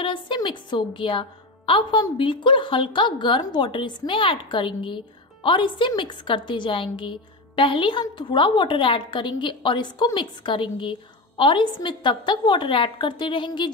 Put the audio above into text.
तरह से मिक्स हो गया। अब हम बिल्कुल हल्का गर्म वाटर इसमें ऐड करेंगे और इसे मिक्स करते जाएंगे। पहले हम थोड़ा वाटर ऐड करेंगे और इसको मिक्स करेंगे और इसमें तब तक वाटर ऐड करते रहेंगे।